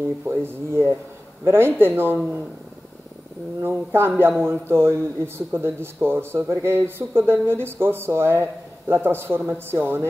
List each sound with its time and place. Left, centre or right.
0.2 s a man's voice: right
3.6 s a man's voice: right